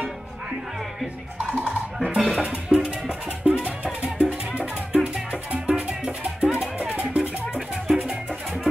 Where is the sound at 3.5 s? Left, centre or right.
Right.